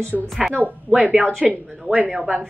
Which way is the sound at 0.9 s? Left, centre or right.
Centre.